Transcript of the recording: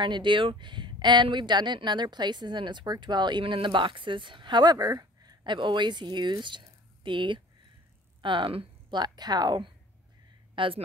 Trying to do, and we've done it in other places and it's worked well, even in the boxes. However, I've always used the black cow as